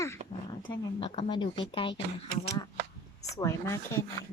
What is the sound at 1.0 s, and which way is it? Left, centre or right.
Speech, left.